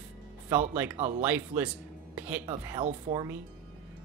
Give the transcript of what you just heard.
Felt like a lifeless pit of hell for me.